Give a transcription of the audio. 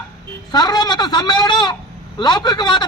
సర్వమత సమ్మేళనం, లౌకికవాద.